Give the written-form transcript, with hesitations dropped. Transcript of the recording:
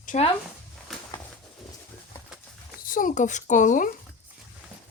Сумка в школу.